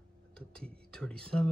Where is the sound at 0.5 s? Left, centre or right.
Centre.